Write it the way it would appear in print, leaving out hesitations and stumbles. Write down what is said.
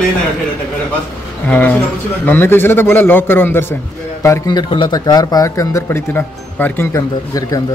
हाँ, मम्मी को इसलिए तो बोला लॉक करो अंदर से। पार्किंग गेट खुला था, कार पार्क के अंदर पड़ी थी ना, पार्किंग के अंदर, घर के अंदर।